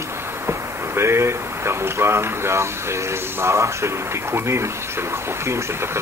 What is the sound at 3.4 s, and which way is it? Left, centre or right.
Speech, right.